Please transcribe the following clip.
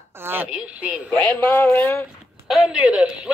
Have you seen Grandma around? Under the